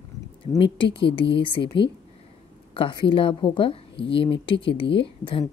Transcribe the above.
मिट्टी के दिए से भी काफ़ी लाभ होगा। ये मिट्टी के दिए धन।